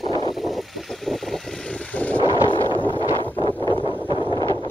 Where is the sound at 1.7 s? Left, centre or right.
Left.